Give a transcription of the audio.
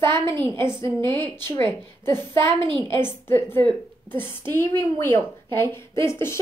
Feminine is the nurturer. The feminine is the steering wheel, okay? The